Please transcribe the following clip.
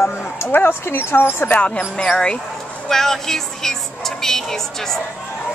What else can you tell us about him, Mary? Well, he's to me, he's just